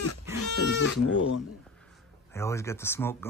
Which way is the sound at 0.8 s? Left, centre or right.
Left.